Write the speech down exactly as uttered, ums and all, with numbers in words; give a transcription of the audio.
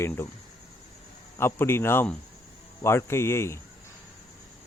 வேண்டும். அப்படி நாம் வாழ்க்கையை.